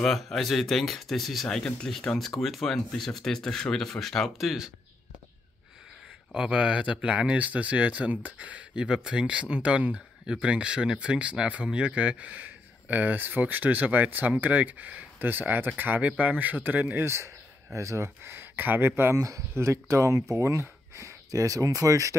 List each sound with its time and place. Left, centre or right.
0.0 s speech: centre
6.3 s speech: centre; by 19.1 s right
19.1 s speech: right